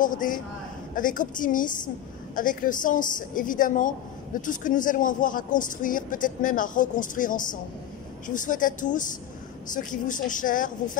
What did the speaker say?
Aborder avec optimisme, avec le sens évidemment de tout ce que nous allons avoir à construire, peut-être même à reconstruire ensemble. Je vous souhaite à tous, ceux qui vous sont chers, vos